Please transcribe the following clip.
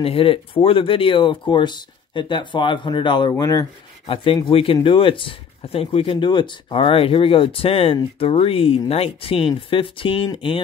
Hit it for the video, of course. Hit that $500 winner. I think we can do it. I think we can do it. All right, here we go. 10, 3, 19, 15, and